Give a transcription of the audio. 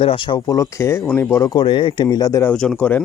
আসা উপলক্ষে উনি বড় করে একটি মিলাদের আয়োজন করেন।